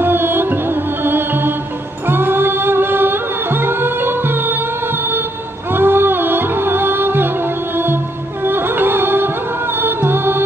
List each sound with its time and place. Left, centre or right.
0.0 s music: right